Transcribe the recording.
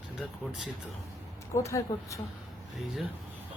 সেটা করছি তো। কোথায় করছো? এই যে।